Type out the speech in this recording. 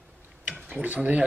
우리 선생님.